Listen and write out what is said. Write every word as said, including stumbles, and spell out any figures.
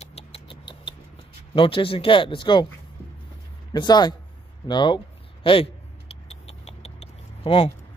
No chasing cat. Let's go. Inside. No. Hey. Come on.